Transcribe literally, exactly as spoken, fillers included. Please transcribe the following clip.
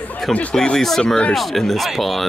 Completely submerged in this pond.